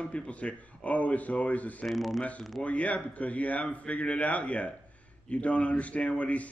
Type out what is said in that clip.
Some people say, oh, it's always the same old message. Well, yeah, because you haven't figured it out yet. You don't understand what he's